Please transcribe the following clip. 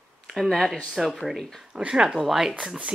And that is so pretty. I'm gonna turn out the lights and see.